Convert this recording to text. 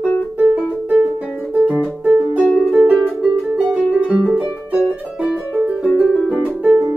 (no speech)